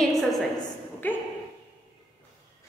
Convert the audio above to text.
Exercise, okay.